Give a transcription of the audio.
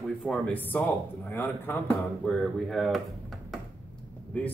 We form a salt, an ionic compound, where we have these